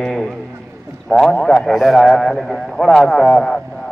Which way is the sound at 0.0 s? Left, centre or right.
Centre.